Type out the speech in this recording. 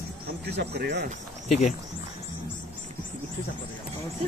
हम dress up करेगा। ठीक है। Dress up करेगा।